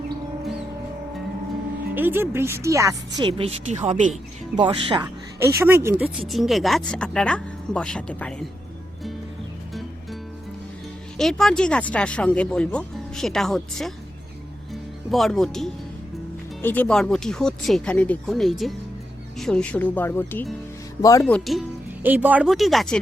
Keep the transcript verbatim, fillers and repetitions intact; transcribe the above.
এই যে বৃষ্টি আসছে, বৃষ্টি হবে, বর্ষা, এই সময় কিন্তু চিচিঙ্গে গাছ আপনারা বসাতে পারেন। এরপর যে গাছটার সঙ্গে বলবো সেটা হচ্ছে বরবটি। এই যে বরবটি হচ্ছে এখানে দেখুন, এই যে সরু সরু বরবটি, বরবটি। এই বরবটি গাছের।